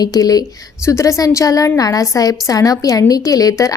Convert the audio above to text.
केले. सूत्रसंचालन नानासाहेब सानप यांनी केले तर.